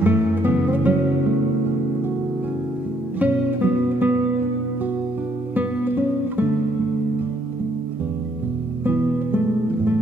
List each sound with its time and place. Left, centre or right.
0.0 s music: right
3.2 s music: right
5.5 s music: right
8.8 s music: right